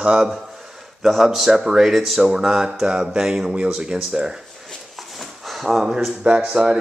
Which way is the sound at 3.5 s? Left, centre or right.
Right.